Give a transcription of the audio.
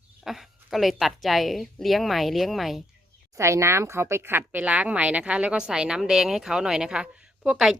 อ่ะก็เลยตัดใจเลี้ยงใหม่เลี้ยงใหม่ ใส่น้ำเขาไปขัดไปล้างใหม่นะคะ แล้วก็ใส่น้ำแดงให้เขาหน่อยนะคะ พวกไก่